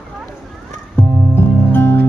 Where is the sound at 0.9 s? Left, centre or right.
Left.